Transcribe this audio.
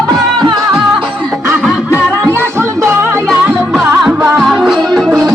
আহা, তারাই আসল দয়াল বাবা।